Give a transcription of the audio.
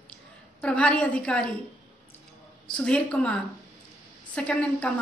प्रभारी अधिकारी Sudhir Kumar, second in command.